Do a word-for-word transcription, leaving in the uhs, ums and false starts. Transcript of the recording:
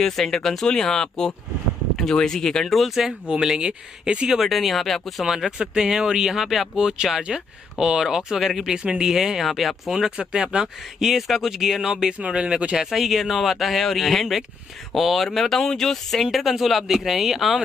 Centre console, यहाँ आपको जो एसी के कंट्रोल्स हैं वो मिलेंगे। एसी का बटन, यहाँ पे आप कुछ सामान रख सकते हैं और यहाँ पे आपको चार्जर और ऑक्स वगैरह की प्लेसमेंट दी है। यहाँ पे आप फ़ोन रख सकते हैं अपना। ये इसका कुछ gear knob, base model में कुछ ऐसा ही गियर नॉब आता है और ये हैंड ब्रेक। और मैं बताऊँ जो सेंटर कंसोल आप देख रहे हैं ये आम।